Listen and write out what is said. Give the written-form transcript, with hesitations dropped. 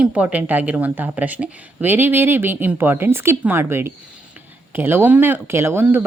Important ಆಗಿರುವಂತಹ ಪ್ರಶ್ನೆ, very very important, skip ಮಾಡಬೇಡಿ. ಕೆಲವೊಮ್ಮೆ ಕೆಲವೊಂದು.